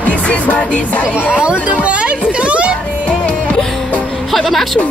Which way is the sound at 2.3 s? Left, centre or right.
Right.